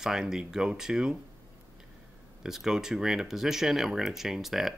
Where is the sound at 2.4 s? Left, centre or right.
Centre.